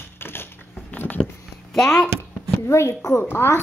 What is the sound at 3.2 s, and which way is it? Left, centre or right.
Speech, left.